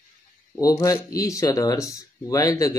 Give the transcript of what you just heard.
Over each others while the